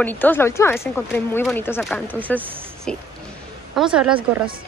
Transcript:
Bonitos. La última vez encontré muy bonitos acá, entonces sí. Vamos a ver las gorras.